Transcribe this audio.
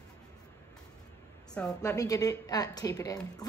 So let me get it, tape it in.